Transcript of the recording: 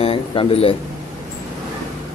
കണ്ടില്ലേ?